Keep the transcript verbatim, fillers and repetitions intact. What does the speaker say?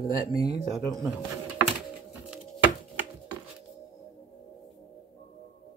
What that means, I don't know.